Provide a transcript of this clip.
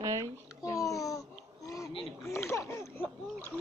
Ay.